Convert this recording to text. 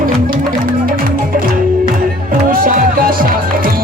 Saka.